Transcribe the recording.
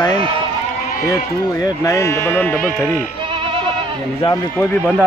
982891133। ये निजाम में कोई भी बंदा।